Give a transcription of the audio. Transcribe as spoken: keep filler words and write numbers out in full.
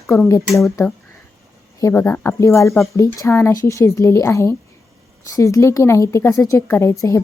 करून घेतलं होतं. हे बघा, आपली वालपापडी छान अशी शिजलेली आहे. शिजली की नाही ते कसं चेक करायचं हे.